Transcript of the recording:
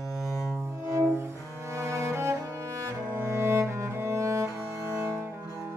(no speech)